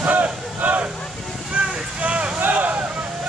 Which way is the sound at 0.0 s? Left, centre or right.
Right.